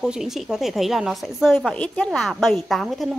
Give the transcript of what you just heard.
Cô chú anh chị có thể thấy là nó sẽ rơi vào ít nhất là 7-8 cái thân.